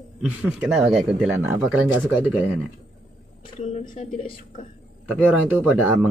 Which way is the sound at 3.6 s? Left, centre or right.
Left.